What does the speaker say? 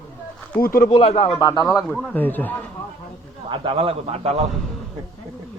তুই তোরে বলা যা, ডালা লাগবে। এই যে। ডালা লাগবে, ডালা লাগবে।